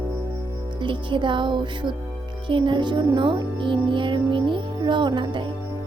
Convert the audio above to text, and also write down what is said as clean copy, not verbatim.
লিখে দেওয়া ওষুধ কেনার জন্য ইনি আর মিনি রওনা দেয়।